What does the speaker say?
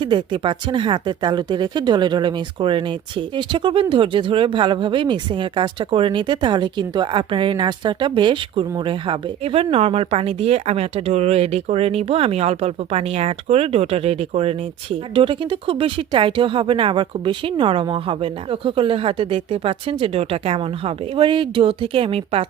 দেখতে পাচ্ছেন হাতের তালুতে রেখে ডলে ডলে মিক্স করে নিচ্ছি। চেষ্টা করবেন ধৈর্য ধরে ভালোভাবে মিক্সিং এর কাজটা করে নিতে, তাহলে কিন্তু আপনার এই নাস্তাটা বেশ কুড়মুড়ে হবে। এবার নর্মাল পানি দিয়ে আমি একটা do ready করে নিব। আমি অল্প অল্প পানি অ্যাড করে ডোটা রেডি করে নিচ্ছি। আর ডোটা কিন্তু খুব বেশি টাইটও হবে না, আবার খুব বেশি নরমও হবে না। লক্ষ্য করলে হয়তো দেখতে পাচ্ছেন যে ডোটা কেমন হবে। এবার এই ডো থেকে আমি